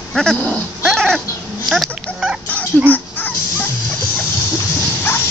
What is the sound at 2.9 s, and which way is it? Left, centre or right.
Dog, left.